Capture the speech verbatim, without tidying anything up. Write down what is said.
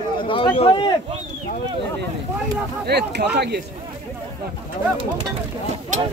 Э, калта гес.